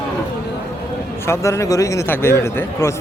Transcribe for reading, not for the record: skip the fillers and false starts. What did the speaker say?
সব ধরনের গরুই কিন্তু থাকবে এই ভিডিওতে। ক্রস।